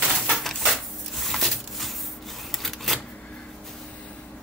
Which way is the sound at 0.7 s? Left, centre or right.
Centre.